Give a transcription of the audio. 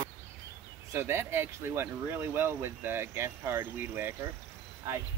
So that actually went really well with the gas-powered weed whacker. I